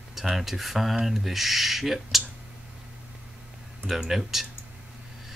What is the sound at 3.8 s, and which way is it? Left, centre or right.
Speech, centre.